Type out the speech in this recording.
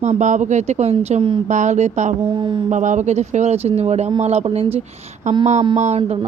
మా బాబుకైతే కొంచెం బాగలేదు పాపం. మా బాబుకైతే ఫీవర్ వచ్చింది. వాడు అమ్మ లోపల నుంచి అమ్మ అమ్మ అంటున్నాడు.